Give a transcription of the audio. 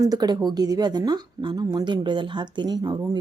ಒಂದು ಕಡೆ ಹೋಗಿದ್ದೀವಿ, ಅದನ್ನು ನಾನು ಮುಂದಿನ ವಿಡಿಯೋದಲ್ಲಿ ಹಾಕ್ತೀನಿ. ನಾವು ರೂಮಿಗೆ.